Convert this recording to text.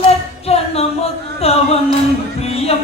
ലക്ഷണമൊത്തവനൻ പ്രിയം.